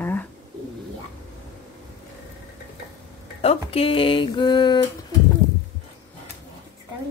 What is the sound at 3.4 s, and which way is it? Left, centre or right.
Speech, left.